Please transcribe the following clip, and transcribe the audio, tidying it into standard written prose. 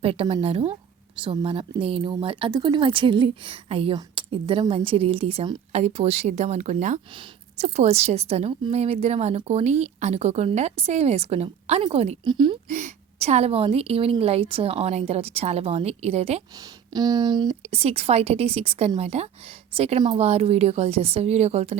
పెట్టమన్నారు. సో నేను అదిగోండి మా చెల్లి, అయ్యో ఇద్దరం మంచి రీల్ తీసాం, అది పోస్ట్ చేద్దాం అనుకున్నా. సో పోస్ట్ చేస్తాను. మేమిద్దరం అనుకోని అనుకోకుండా సేమ్ వేసుకున్నాం అనుకోని. చాలా బాగుంది. Evening lights on అయిన తర్వాత చాలా బాగుంది. ఇదైతే 6, 5:30, 6 అనమాట. సో ఇక్కడ మా వారు వీడియో కాల్ చేస్తారు. వీడియో కాల్తో.